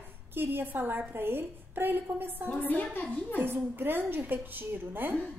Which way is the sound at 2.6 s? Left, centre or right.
Left.